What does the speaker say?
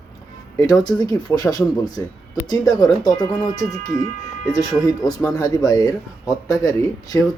এটা হচ্ছে যে কি প্রশাসন বলছে। তো চিন্তা করেন ততক্ষণ হচ্ছে যে কি এই যে শহীদ ওসমান হাদি ভাইয়ের হত্যাকারী সে।